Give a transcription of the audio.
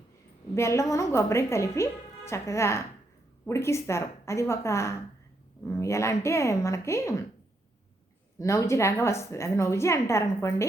బెల్లమును కొబ్బరి కలిపి చక్కగా ఉడికిస్తారు. అది ఒక ఎలా అంటే మనకి నౌజిలాగా వస్తుంది. అది నౌజి అంటారనుకోండి.